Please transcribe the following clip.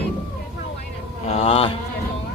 แกเช่าไว้น่ะ อ๋อ เสียสอง